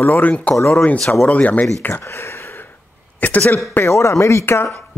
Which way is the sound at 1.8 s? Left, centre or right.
Left.